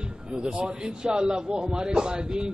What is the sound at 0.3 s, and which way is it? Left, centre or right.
A man's voice, right.